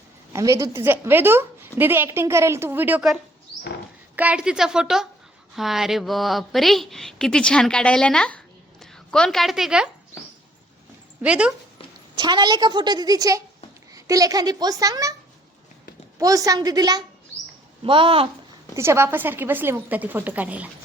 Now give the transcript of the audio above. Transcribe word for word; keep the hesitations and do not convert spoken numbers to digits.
आणि वेदू तिचे, वेदू दीदी ॲक्टिंग करेल, तू व्हिडिओ कर, काढ तिचा फोटो. अरे बापरे, किती छान काढायला ना. कोण काढते ग वेदू? छान आले का फोटो दीदीचे? तिला एखादी पोस्ट सांग ना, पोस्ट सांग दीदीला. बाप, तिच्या बापासारखी बसले मुक्ता ती फोटो काढायला.